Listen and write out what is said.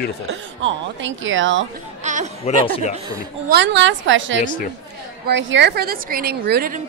Beautiful. Oh, thank you. What else you got for me? One last question. Yes, dear. We're here for the screening Rooted in